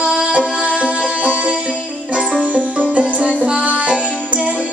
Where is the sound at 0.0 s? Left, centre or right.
Right.